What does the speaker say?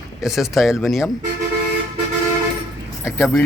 SS থাই aluminium. একটা।